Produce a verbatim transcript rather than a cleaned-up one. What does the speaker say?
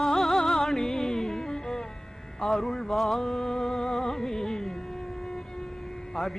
அருள்வாமி.